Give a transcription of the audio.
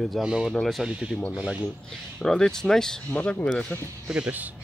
जाम गर्नलाई चाहिँ अलिकति मन नलाग्ने र it's nice, मजाको वेदर छ। Look at this.